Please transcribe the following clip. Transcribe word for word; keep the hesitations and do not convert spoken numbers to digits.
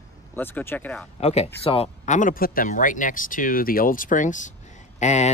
Let's go check it out. Okay, so I'm gonna put them right next to the old springs, and